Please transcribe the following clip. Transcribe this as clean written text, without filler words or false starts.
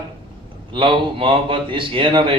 Love, Mohabbat, ಇಷ್ಕ್ ಏನಾರ.